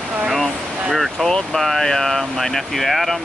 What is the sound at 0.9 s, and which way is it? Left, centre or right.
Speech, centre.